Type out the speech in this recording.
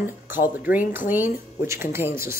Called the Dream Clean, which contains the